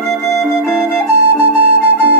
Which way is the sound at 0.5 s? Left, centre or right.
Right.